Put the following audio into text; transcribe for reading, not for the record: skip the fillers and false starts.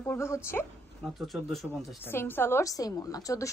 পড়বে হচ্ছে মাত্র 1450 টাকা। সেম সালোয়ার সেম ওড়না, 1400।